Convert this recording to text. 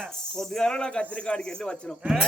పొద్దుగాల నాకు కత్తిరికాడికి వెళ్ళి వచ్చినాం.